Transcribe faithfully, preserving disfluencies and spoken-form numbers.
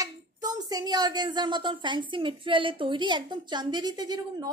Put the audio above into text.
একদম সেমি অর্গেনজার মতন ফ্যান্সি মেটেরিয়ালে তৈরি, একদম চান্দেরিতে যেরকম।